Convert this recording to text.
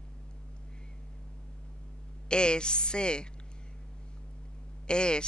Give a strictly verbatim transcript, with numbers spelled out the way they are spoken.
S. S.